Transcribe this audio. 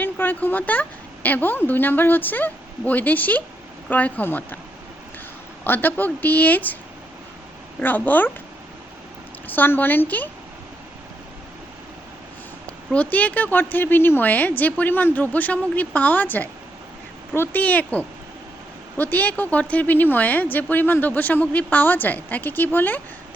ক্রয় ক্ষমতা এবং 2 নম্বর হচ্ছে বৈদেশিক ক্রয় ক্ষমতা। অধ্যাপক ডিএইচ রবার্টসন বলেন কি, প্রতি একক অর্থের বিনিময়ে যে পরিমাণ দ্রব্য সামগ্রী পাওয়া যায়, প্রতি একক অর্থের বিনিময়ে যে পরিমাণ দ্রব্য সামগ্রী পাওয়া যায় তাকে কি বলে?